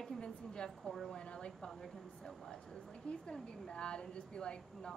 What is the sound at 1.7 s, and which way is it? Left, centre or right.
A woman's voice, centre.